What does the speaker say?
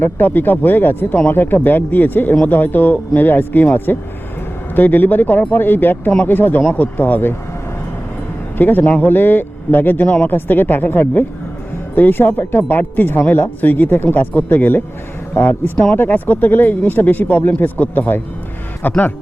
অর্ডারটা pick up হয়ে গেছে, তো আমাকে একটা ব্যাগ দিয়েছে, এর মধ্যে হয়তো maybe ice cream আছে। তো এই ডেলিভারি করার পর এই ব্যাগটা আমাকে সব জমা করতে হবে, ঠিক আছে, না হলে ব্যাগের জন্য আমার কাছ থেকে টাকা কাটবে। তো এইসব একটা বাড়তি ঝামেলা সুইগিতে এখন কাজ করতে গেলে। আর ইনস্টামার্টে কাজ করতে গেলে এই জিনিসটা বেশি প্রবলেম ফেস করতে হয়। আপনার?